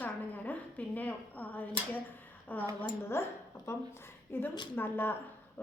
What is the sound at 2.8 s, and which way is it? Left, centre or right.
A woman's voice, left.